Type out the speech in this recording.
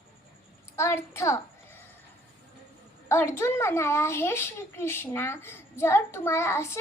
अर्थ. अर्जुन म्हणाला, हे श्रीकृष्णा, जर तुम्हाला असे